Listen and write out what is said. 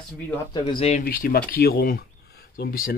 Im Video habt ihr gesehen, wie ich die Markierung so ein bisschen